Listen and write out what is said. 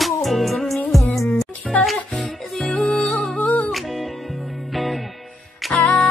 Over me and is you.